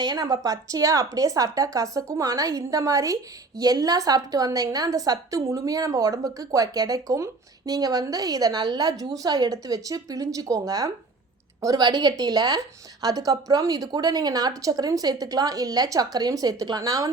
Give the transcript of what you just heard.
நம்ம பச்சையாக அப்படியே சாப்பிட்டா கசக்கும். ஆனால் இந்த மாதிரி எல்லாம் சாப்பிட்டு வந்தீங்கன்னா அந்த சத்து முழுமையாக நம்ம உடம்புக்கு கிடைக்கும். நீங்கள் வந்து இதை நல்லா ஜூஸாக எடுத்து வச்சு பிழிஞ்சிக்கோங்க ஒரு வடிகட்டியில். அதுக்கப்புறம் இது கூட நீங்கள் நாட்டு சர்க்கரையும் சேர்த்துக்கலாம், இல்லை சர்க்கரையும் சேர்த்துக்கலாம். நான் வந்து